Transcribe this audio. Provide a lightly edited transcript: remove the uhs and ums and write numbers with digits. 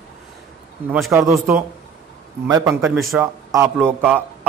नमस्कार दोस्तों, मैं पंकज मिश्रा आप लोगों का।